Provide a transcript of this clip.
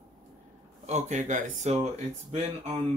Okay guys, so it's been on